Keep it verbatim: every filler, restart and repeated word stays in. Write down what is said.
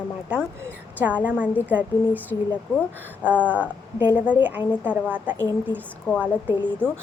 అన్నమాట. చాలామంది గర్భిణీ స్త్రీలకు డెలివరీ అయిన తర్వాత ఏం తీసుకోవాలో తెలీదు.